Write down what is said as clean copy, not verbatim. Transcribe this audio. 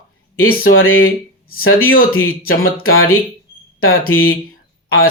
ઈશ્વરે સદીઓથી ચમત્કારિકતાથી આ.